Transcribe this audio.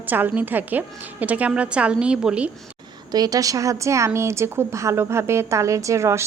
চালনি থাকে, এটাকে আমরা চালনিই বলি। তো এটার সাহায্যে আমি এই যে খুব ভালোভাবে তালের যে রস।